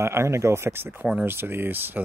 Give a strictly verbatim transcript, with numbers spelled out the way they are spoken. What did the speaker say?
Uh, I'm gonna go fix the corners to these so